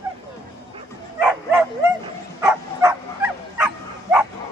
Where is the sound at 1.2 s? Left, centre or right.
Centre.